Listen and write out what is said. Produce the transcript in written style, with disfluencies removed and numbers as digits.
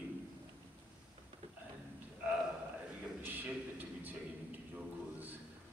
And I really appreciate the tributes you're giving to Joe, because